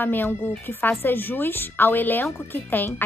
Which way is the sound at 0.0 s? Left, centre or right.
Left.